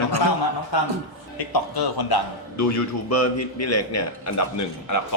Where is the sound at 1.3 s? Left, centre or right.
Left.